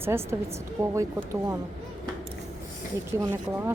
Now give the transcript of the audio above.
Це 100% котон. Які вони класні.